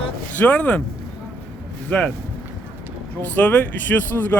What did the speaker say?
Jordan. Güzel. Mustafa Bey, üşüyorsunuz galiba.